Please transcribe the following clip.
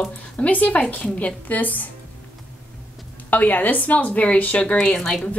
Let me see if I can get this. Oh yeah, this smells very sugary and like